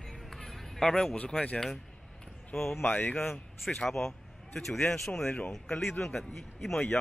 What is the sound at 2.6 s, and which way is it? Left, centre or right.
Speech, left.